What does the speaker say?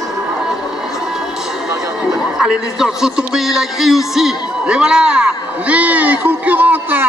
Allez, les ordres sont tombés, la grille aussi. Et voilà, les concurrentes.